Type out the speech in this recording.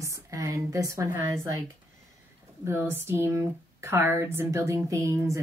And this one has like little STEAM cards and building things.